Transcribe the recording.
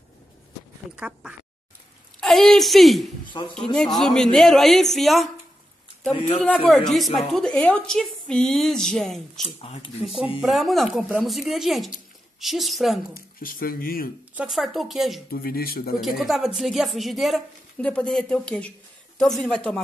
Pra encapar. Aí, fi. Que nem diz o mineiro, aí, fi, ó. Tamo tudo na gordice, mas tudo eu te fiz, gente. Ai, que delícia. Não compramos, não. Compramos os ingredientes. X frango. X franguinho. Só que fartou o queijo. Do Vinícius da Porque quando tava, desliguei a frigideira, não deu pra derreter o queijo. Então o Vini vai tomar.